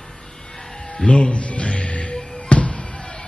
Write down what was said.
Love me.